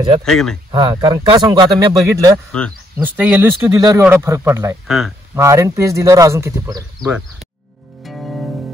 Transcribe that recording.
त्याच्यात. आहे की नाही? हा, कारण का सांगू, आता मी बघितलं, नुसतं LSQ दिल्यावर एवढा फरक पडलाय, मग RNPH दिल्यावर अजून किती पडेल? बर.